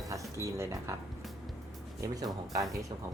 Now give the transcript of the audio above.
Touch screen เลยนะครับ นี่เป็นส่วนของการ test ของ